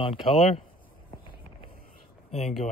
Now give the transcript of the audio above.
On color, and go